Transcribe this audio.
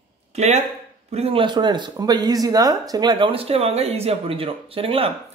Clear? புரியுதுங்களா students? ரொம்ப easy தான், சரிங்களா? கவனிச்சுட்டே வாங்க, ஈஸியாக புரிஞ்சிடும், சரிங்களா?